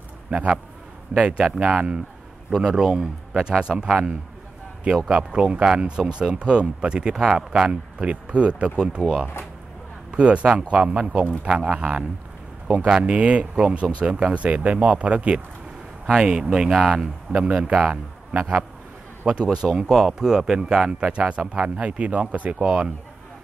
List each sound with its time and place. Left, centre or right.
0.3 s a man's voice: right
16.7 s speech: centre
17.3 s speech: centre
18.3 s a man's voice: right
19.7 s speech: centre
21.6 s speech: right